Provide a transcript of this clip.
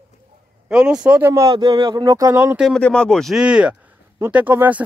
Eu não sou demagogia, meu canal não tem demagogia, não tem conversa.